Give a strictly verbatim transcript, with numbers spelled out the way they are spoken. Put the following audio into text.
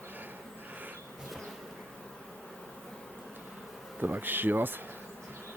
Так, щас.